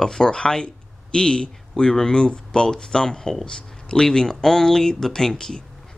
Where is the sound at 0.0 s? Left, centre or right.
Left.